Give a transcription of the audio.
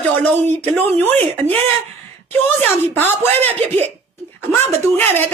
ကြော်လုံးကြီးဒီလိုမျိုးတွေအမြဲတမ်းပြောစရာမရှိဘာပွဲပဲဖြစ်ဖြစ်အမဘသူနဲ့ပဲ။